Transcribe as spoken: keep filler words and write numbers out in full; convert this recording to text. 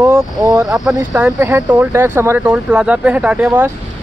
और अपन इस टाइम पे है टोल टैक्स, हमारे टोल प्लाजा पे है टाटियावास।